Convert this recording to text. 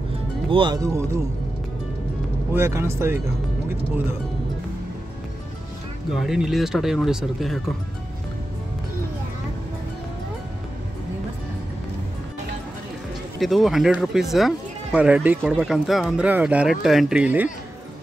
ಹೂವು ಅದು ಹೌದು, ಹೂವು ಯಾಕೆ ಕಾಣಿಸ್ತಾವೆ ಈಗ? ಮುಗೀತು ಹೂದು. ಗಾಡಿ ಇಲ್ಲಿದೆ ಸ್ಟಾರ್ಟ್ ಆಗ್ಯಾವ ನೋಡಿ ಸರ್ ಯಾಕೋ. ಇದು 100 ರುಪೀಸ್ ಪರ್ ಹೆಡ್ಡಿಗೆ ಕೊಡ್ಬೇಕಂತ, ಅಂದ್ರೆ ಡೈರೆಕ್ಟ್ ಎಂಟ್ರಿ ಇಲ್ಲಿ.